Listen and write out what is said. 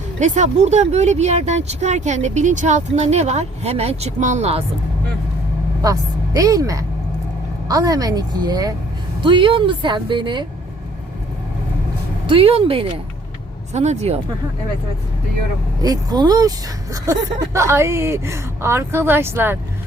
Mesela buradan böyle bir yerden çıkarken de bilinçaltında ne var? Hemen çıkman lazım. Bas. Değil mi? Al hemen ikiye. Duyuyor musun sen beni? Duyuyor musun beni? Sana diyorum. Evet, duyuyorum. Konuş. Ay arkadaşlar.